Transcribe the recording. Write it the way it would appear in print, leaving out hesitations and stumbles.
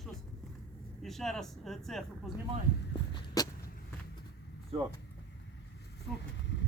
Щось. І ще раз цифру познімаю. Все. Супер.